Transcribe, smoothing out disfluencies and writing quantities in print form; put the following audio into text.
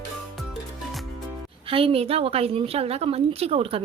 High మీద ఒక 5 నిమిషాల దాకా మంచిగా.